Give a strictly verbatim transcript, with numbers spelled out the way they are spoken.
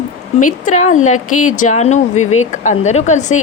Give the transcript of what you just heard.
మిత్ర, లక్కీ, జాను, వివేక్ అందరూ కలిసి.